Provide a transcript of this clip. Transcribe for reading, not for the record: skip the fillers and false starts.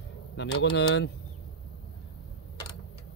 그 다음에 요거는